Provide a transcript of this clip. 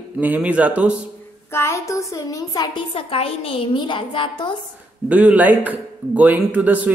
नेहमी जातोस? काय तू स्विमिंगसाठी सकाळी नेहमी जातोस? Do you like going to the